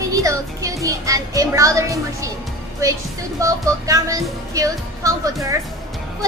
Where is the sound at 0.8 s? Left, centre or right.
Centre.